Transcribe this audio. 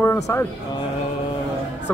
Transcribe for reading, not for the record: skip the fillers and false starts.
On the side?